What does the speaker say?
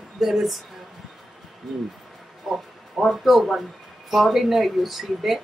There is auto, one foreigner you see there.